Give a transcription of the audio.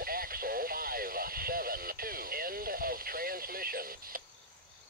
Axel 572. End of transmission.